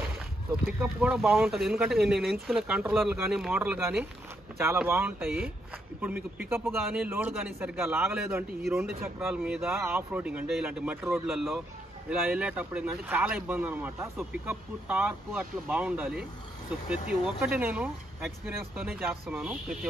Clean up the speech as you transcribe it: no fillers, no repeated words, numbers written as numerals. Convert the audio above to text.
So pickup కూడా బాగుంటుంది, ఎందుకంటే నేను ఎంచుకునే కంట్రోలర్లు కానీ మోటార్లు కానీ చాలా బాగుంటాయి. ఇప్పుడు మీకు పికప్ కానీ లోడ్ కానీ సరిగ్గా లాగలేదు అంటే ఈ రెండు చక్రాల మీద ఆఫ్ రోడింగ్ అంటే ఇలాంటి మట్టి రోడ్లలో ఇలా వెళ్ళేటప్పుడు ఏంటంటే చాలా ఇబ్బంది అనమాట. So pickup torque అట్లా బాగుండాలి. సో ప్రతి ఒక్కటి నేను ఎక్స్పీరియన్స్తోనే చేస్తున్నాను. ప్రతి